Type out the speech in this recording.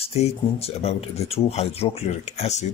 Statements about the two hydrochloric acid.